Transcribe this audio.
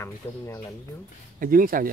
Nằm chung nhau là nó dướng. Nó dướng sao vậy?